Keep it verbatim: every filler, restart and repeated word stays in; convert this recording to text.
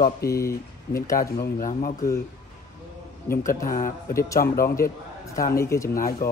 ទាប់ពីមានការចម្រូងចម្រាសមកគឺខ្ញុំគិតថារៀបចំម្ដងទៀតស្ថានីយ៍គេចំណាយក៏។